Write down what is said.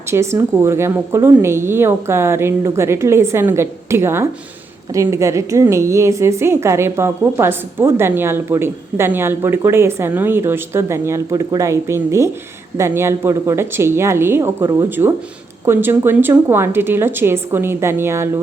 చేసిన కూరగాయ ముక్కలు, నెయ్యి ఒక 2 గరిటెలు వేసాను గట్టిగా. 2 గరిటెలు నెయ్యి వేసేసి కరివేపాకు, పసుపు, ధనియాల పొడి కూడా వేసాను. ఈ రోజుతో ధనియాల పొడి కూడా అయిపోయింది. ధనియాల పొడి కూడా చెయ్యాలి ఒకరోజు. కొంచెం కొంచెం క్వాంటిటీలో చేసుకుని ధనియాలు.